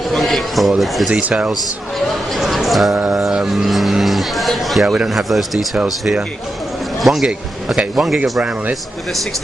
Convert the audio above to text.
Or the details. Yeah, we don't have those details here. 1 gig. Okay, 1 gig of RAM on this.